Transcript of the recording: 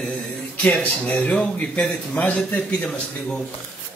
ΚΕΡ συνέδριο, η ΠΕΔ ετοιμάζεται, πείτε μας λίγο.